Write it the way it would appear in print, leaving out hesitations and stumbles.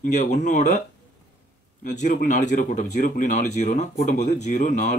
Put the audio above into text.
இங்கே ஒன்னோட 0.40 கூட்டம், 0.40னா கூட்டும் போது 0 4.